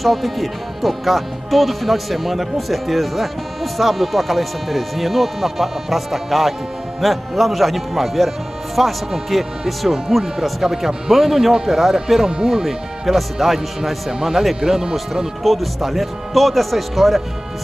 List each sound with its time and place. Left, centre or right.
0.0 s speech: centre
13.0 s speech: centre
14.6 s speech: right
15.4 s speech: centre